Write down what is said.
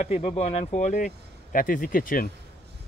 Table burn and fall there, that is the kitchen.